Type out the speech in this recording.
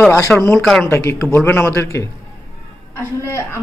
আসার মূল কারণটা কি একটু বলবেন আমাদেরকে? আসলে।